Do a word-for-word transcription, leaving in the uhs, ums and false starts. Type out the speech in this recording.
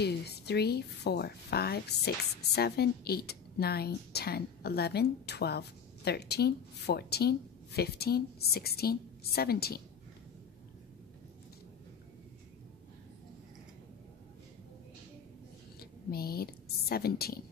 Two, three, four, five, six, seven, eight, nine, ten, eleven, twelve, thirteen, fourteen, fifteen, sixteen, seventeen. Made seventeen.